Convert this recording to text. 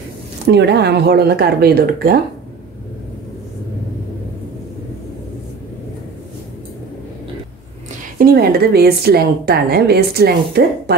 ഇനി ഇവിടെ arm hole ഒന്ന് കർവ് ചെയ്ത് കൊടുക്കുക. ഇനി വേണ്ടത് വേസ്റ്റ് ലെങ്ത് ആണ്. Waist length